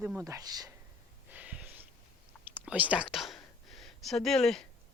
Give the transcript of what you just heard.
Йдемо далі. Ось так то. Садили.